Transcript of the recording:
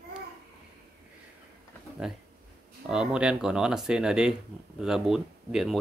Đây. Model của nó là CND R4 điện.